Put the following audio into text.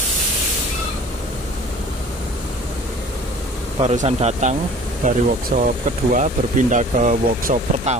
Barusan datang dari workshop kedua, berpindah ke workshop pertama.